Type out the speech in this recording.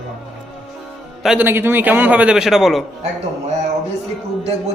তাই তো নাকি? তুমি কেমনভাবে দেবে সেটা বলো। একদম, অবভিয়াসলি প্রুফ দেখবো।